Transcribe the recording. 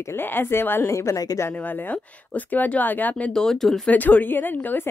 के लिए ऐसे बाल नहीं बना के जाने वाले हम। उसके बाद जो आ गया आपने दो जुल्फे छोड़ी है ना, इनका कोई।